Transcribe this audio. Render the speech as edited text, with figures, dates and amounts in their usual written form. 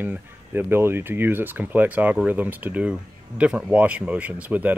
The ability to use its complex algorithms to do different wash motions with that